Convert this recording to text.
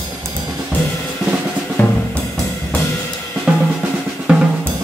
(no speech)